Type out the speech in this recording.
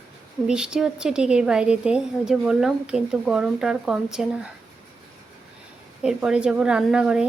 বৃষ্টি হচ্ছে ঠিক এই বাইরেতে, ওই যে বললাম, কিন্তু গরমটা আর কমছে না। এরপরে যাব রান্নাঘরে।